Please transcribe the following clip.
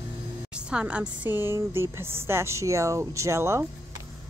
First time I'm seeing the pistachio jello.